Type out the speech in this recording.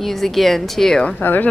use again too. Oh, there's a